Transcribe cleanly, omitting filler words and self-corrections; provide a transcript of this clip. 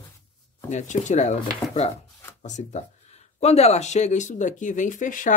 né? Deixa eu tirar ela daqui para facilitar. Quando ela chega, isso daqui vem fechado.